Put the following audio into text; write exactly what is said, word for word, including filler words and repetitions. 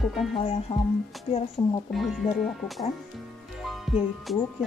Lakukan hal yang hampir semua penulis baru lakukan, yaitu.